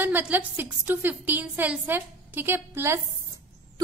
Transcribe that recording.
मतलब 6 to 15 sales है, ठीक है, प्लस।